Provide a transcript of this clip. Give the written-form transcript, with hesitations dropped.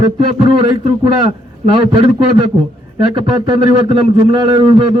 ಪ್ರತಿಯೊಬ್ಬರು ರೈತರು ಕೂಡ ನಾವು ಪಡೆದುಕೊಳ್ಬೇಕು. ಯಾಕಪ್ಪ ಅಂತಂದ್ರೆ ಇವತ್ತು ನಮ್ಮ ಜುಮ್ನಾಳ ಇರ್ಬೋದು.